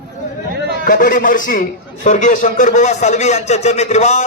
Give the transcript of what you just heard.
कबड्डी महर्षी स्वर्गीय शंकर बुवा सालवी यांच्या चरणी त्रिवार.